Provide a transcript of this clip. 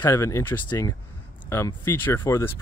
Kind of an interesting feature for this